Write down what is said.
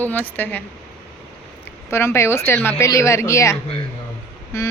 બહુ મસ્ત છે. પરમભાઈ હોસ્ટેલમાં પહેલી વાર ગયા.